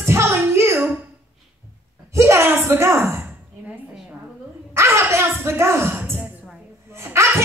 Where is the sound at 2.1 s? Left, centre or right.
Right.